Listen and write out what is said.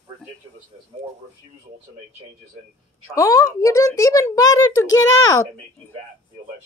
Ridiculousness, more refusal to make changes and trying Oh, you don't even bother to get out. And making that the election.